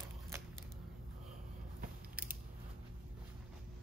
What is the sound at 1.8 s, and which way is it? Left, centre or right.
Biting, right.